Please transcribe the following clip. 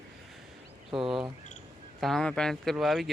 તો ધાણામાં પાણી કરવા આવી ગયા.